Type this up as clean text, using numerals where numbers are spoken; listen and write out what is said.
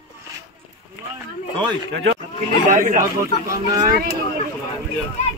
बहुत बहुत शुभकामनाएं।